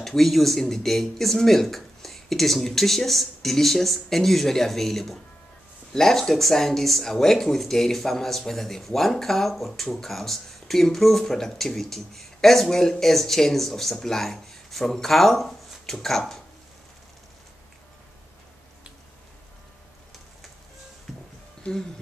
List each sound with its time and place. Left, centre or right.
0.0 s speech: centre
21.1 s music: centre